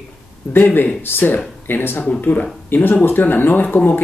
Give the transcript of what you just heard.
debe ser en esa cultura. Y no se cuestiona, no es como que